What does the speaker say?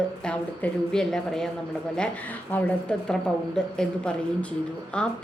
അവിടുത്തെ രൂപയല്ല പറയാം നമ്മുടെ പോലെ, അവിടുത്തെ എത്ര പൗണ്ട് എന്ന് പറയുകയും ചെയ്തു. ആ.